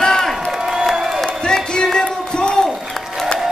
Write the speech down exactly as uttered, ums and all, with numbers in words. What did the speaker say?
Thank you, Liverpool.